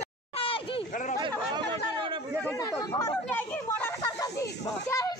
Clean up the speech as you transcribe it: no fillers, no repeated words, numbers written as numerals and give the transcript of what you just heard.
ଘରୁ ନେଇକି ମର୍ଡର କରିଛନ୍ତି। କେହି।